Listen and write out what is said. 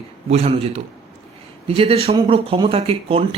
বোঝানো যেত। নিজেদের সমগ্র ক্ষমতাকে কণ্ঠে।